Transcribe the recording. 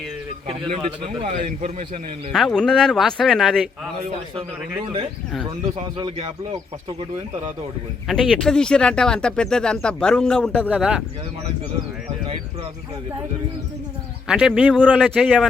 Complaint ఇచ్చినాము, ఆ information ఏం లేదు. ఉన్నదాని వాస్తవే నాది. మనది వాస్తవమే. రెండు ఉండే, 2 సంవత్సరాల గ్యాప్ లో ఫస్ట్ ఒకటి పోయింది, తర్వాత ఒకటి పోయింది. అంటే ఎట్లా తీసిరంటే అంత పెద్దది, అంత బరువుగా ఉంటుంది కదా. ఇక అది మనకు తెలియదు, అది నైట్ ప్రాసెస్, అది ఎప్పుడు జరిగింది. అంటే మీ ఊరిలో చెయ్యమని.